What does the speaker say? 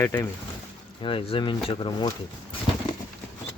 Item आहे. हे जमीन चक्र मोठे.